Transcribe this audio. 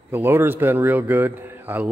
The loader's been real good. I